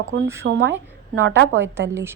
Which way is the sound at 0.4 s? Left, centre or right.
Right.